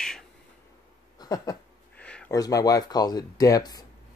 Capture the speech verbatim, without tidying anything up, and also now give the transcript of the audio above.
Or as my wife calls it, depth.